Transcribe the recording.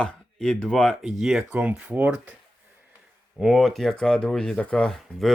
І 2 Є комфорт. От яка, друзі, така.